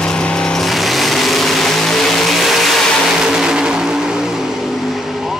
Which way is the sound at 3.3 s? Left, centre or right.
Centre.